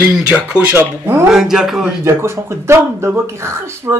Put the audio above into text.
Линҷакоша бугу. Линҷакош. Линҷакош ҳам дам дамаки хушрӯ.